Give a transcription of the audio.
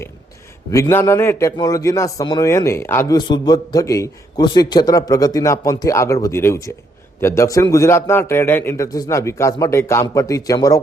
વિજ્ઞાન અને ટેકનોલોજીના સમન્વય અને આગવી સૂઝબૂઝ થકી કૃષિ ક્ષેત્ર પ્રગતિના પંથે આગળ વધી રહ્યું છે, ત્યાં દક્ષિણ ગુજરાતના ટ્રેડ એન્ડ ઇન્ડસ્ટ્રીઝના વિકાસ માટે કામ કરતી ચેમ્બર ઓફ